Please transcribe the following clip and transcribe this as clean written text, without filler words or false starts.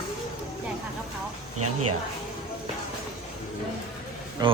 จ่ายค่ากับเขา อิหยังเหี่ย